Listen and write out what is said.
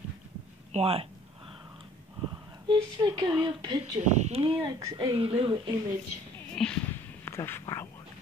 Why? It's like a real picture. You need like a little image. It's a flower.